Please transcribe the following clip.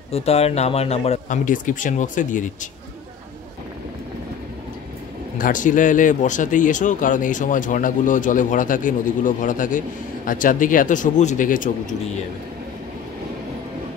তো তার নাম আর নাম্বার আমি ডিসক্রিপশন বক্সে দিয়ে দিচ্ছি। ঘাটশিলা এলে বর্ষাতেই এসো, কারণ এই সময় ঝর্ণাগুলো জলে ভরা থাকে, নদীগুলো ভরা থাকে, আর চারদিকে এত সবুজ দেখে চোখ জুড়িয়ে যাবে।